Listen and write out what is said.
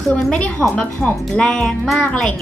คือมันไม่ได้หอมแบบหอมแรงมากอะไรอย่างเงี้ย